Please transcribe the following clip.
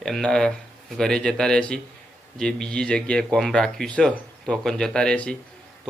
એમના ઘરે જતા રહેશે. જે બીજી જગ્યાએ કોમ રાખ્યું છે તો કન જતા રહેશે. તો.